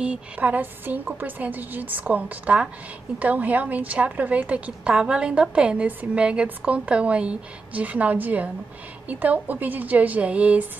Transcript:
Para 5% de desconto, tá? Então, realmente aproveita que tá valendo a pena esse mega descontão aí de final de ano. Então, o vídeo de hoje é esse.